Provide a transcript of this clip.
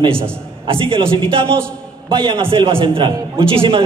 Mesas. Así que los invitamos, vayan a Selva Central. Muchísimas